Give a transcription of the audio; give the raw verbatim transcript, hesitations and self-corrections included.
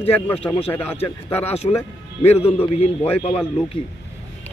যে হেডমাস্টার মশাইরা আছেন তারা আসলে মেরুদণ্ডবিহীন, ভয় পাওয়ার লোকই।